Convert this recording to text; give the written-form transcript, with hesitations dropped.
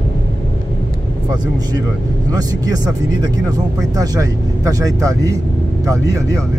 Vou fazer um giro ali. Se nós seguir essa avenida aqui, nós vamos para Itajaí. Itajaí tá ali, ali, ali.